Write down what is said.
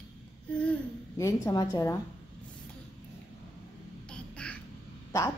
ಏನು ಸಮಾಚಾರ? ತಾತ.